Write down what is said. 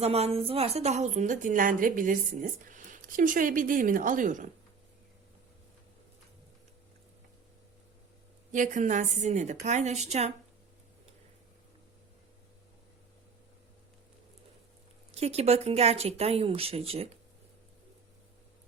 Zamanınız varsa daha uzun da dinlendirebilirsiniz. Şimdi şöyle bir dilimini alıyorum. Yakından sizinle de paylaşacağım. Keki bakın gerçekten yumuşacık.